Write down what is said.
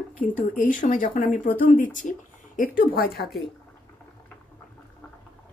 কিন্তু এই সময় যখন আমি প্রথম দিচ্ছি একটু ভয় থাকে।